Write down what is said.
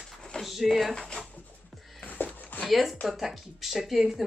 Żyje. Jest to taki przepiękny